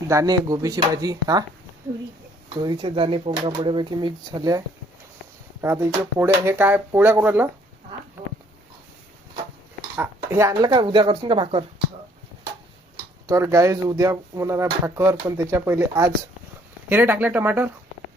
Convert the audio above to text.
दाणे, गोबीची भाजी, हा तुरीचे दाणे पोंगा बड्यापैकी मिक्स झाले आहे. आता इकडे पोळ्या, हे काय पोळ्या करू राहिला? हे आणलं का? उद्या करशील का भाकर? तर गाईज, उद्या होणार आहे भाकर, पण त्याच्या पहिले आज हे रे टाकले टमाटर.